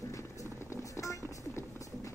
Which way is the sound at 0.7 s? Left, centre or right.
Left.